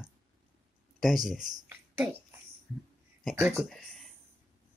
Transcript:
大事です。大事。はい、よく。